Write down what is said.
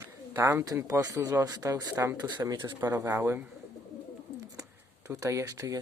Tamten poszlu został, z tamtą samicą sparowałem. Tutaj jeszcze jest.